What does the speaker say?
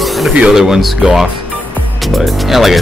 And a few other ones go off. But yeah, like I